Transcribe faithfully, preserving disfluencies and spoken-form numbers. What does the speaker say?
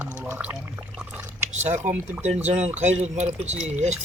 શાક આમ તમે ત્રણ જણા ખાઈ જો તો મારે પછી.